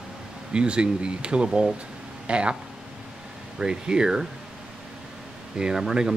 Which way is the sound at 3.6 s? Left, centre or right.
Right.